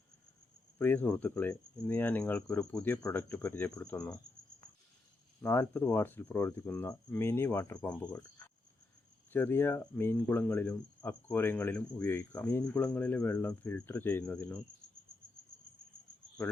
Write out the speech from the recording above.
പ്രിയ സുഹൃത്തുക്കളെ, ഇന്ന് ഞാൻ നിങ്ങൾക്കൊരു പുതിയ പ്രൊഡക്റ്റ് പരിചയപ്പെടുത്തുന്നു. 40 വാട്ട്സിൽ പ്രവർത്തിക്കുന്ന മിനി വാട്ടർ പമ്പുകൾ ചെറിയ മീൻകുളങ്ങളിലും അക്വേറിയങ്ങളിലും ഉപയോഗിക്കാം. മീൻകുളങ്ങളിലെ വെള്ളം ഫിൽട്ടർ ചെയ്യുന്നതിനും.